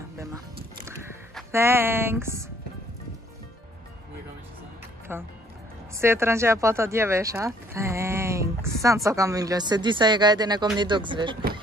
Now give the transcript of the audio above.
Bema. Thanks. Po. Setrën që e pata dje vesh, ha? Thanks. San so kam vinë, se di sa e ka edhe në kom një duks vesh.